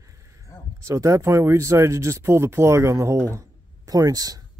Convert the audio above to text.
So at that point, we decided to just pull the plug on the whole points.